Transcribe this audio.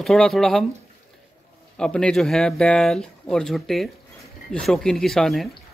थोड़ा थोड़ा हम अपने जो है बैल और झोटे जो शौकीन किसान हैं।